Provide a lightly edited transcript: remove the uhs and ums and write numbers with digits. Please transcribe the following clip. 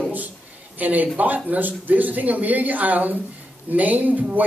And a botanist visiting Amelia Island named